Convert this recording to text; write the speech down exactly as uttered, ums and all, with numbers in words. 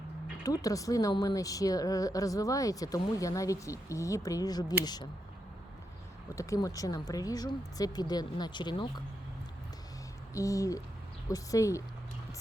Тут рослина у мене ще розвивається, тому я навіть її приріжу більше. Отаким от чином приріжу. Це піде на черенок. І ось цей.